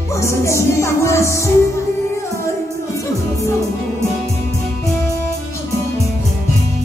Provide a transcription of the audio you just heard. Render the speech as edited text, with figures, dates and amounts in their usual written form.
我是电视爸爸。